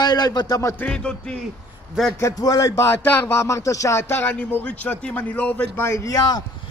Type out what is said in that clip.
אליי ואתה מטריד אותי, וכתבו עליי באתר ואמרת שהאתר אני מוריד שלטים, אני לא עובד בעירייה.